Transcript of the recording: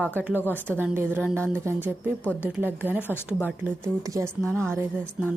వాకట్లోకి వస్తుందండి ఎదురండి. అందుకని చెప్పి పొద్దుట లెగ్గానే ఫస్ట్ బట్టలు అయితే ఉతికేస్తున్నాను, ఆరేసేస్తున్నాను.